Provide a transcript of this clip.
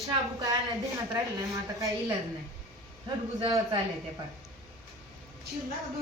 शाबू काय आणा ध्यानात राहिलं नाही, मग आता काय इलाज नाही, खरबुजावं चालेल त्या पार. चिरला.